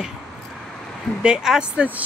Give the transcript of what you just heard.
De astăzi.